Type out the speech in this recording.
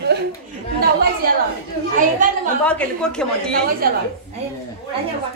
ဘၣ်က့ၤနကိၢ်ခ့မီၤတံၢ်.